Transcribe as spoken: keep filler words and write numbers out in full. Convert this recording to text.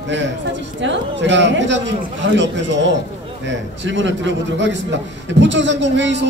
네. 서주시죠. 제가 네. 회장님 바로 옆에서 네, 질문을 드려보도록 하겠습니다. 포천상공회의소.